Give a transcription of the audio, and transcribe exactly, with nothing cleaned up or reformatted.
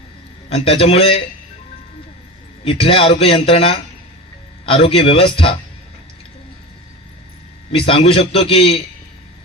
आणि त्याच्यामुळे इथल्या आरोग्य यंत्रणा, आरोग्य व्यवस्था, मी सांगू शकतो की.